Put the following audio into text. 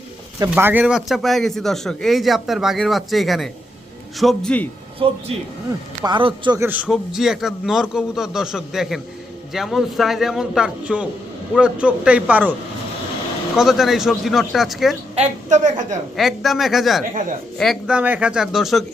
বাঘের বাচ্চা পেয়ে গেছি দর্শক, এই যে আপনার বাঘের বাচ্চা এখানে সবজি, সবজি। পারদ চোখের সবজি একটা নর কবুতর দর্শক দেখেন, যেমন সাইজ এমন তার চোখ, পুরো চোখটাই পারদ। কত চান এই সবজি নটটা আজকে? একদম 1000। একদম 1000। 1000। একদম 1000 দর্শক।